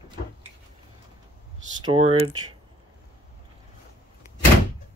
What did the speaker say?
Storage.